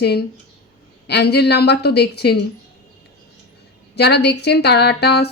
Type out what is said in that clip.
Angel number তো দেখছেন, যারা দেখছেন তারা একটা।